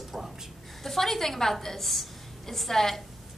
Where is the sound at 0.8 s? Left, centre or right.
Centre.